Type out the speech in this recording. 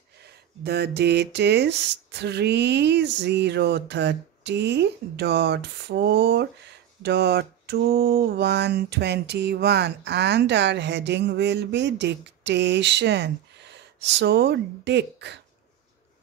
The date is 3030.4.2121 and our heading will be dictation. So, Dick.